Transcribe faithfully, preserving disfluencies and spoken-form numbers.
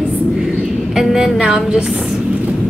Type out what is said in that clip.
And then now I'm just